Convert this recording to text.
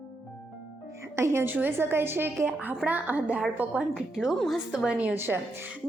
અહીંયા જોઈ શકાય છે કે આપણા આ દાળ પકવાન કેટલું મસ્ત બન્યું છે.